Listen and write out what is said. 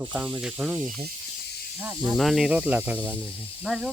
કામ હજી ઘણું છે ને માની રોટલા ઘડવાના છે. મારે.